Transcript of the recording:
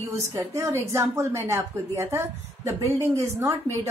Use करते हैं। और एग्जाम्पल मैंने आपको दिया था, the building is not made.